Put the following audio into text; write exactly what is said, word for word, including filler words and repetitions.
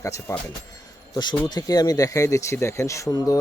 কাছে পাবেন। তো শুরু থেকে আমি দেখাই দিচ্ছি, দেখেন সুন্দর।